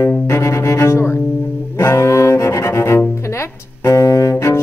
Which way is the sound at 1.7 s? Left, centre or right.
Left.